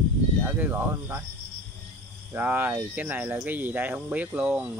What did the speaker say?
Dở cái gỗ lên coi. Rồi, cái này là cái gì đây không biết luôn.